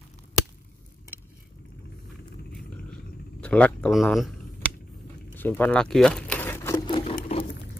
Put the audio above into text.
Jelek teman-teman. Simpan lagi ya.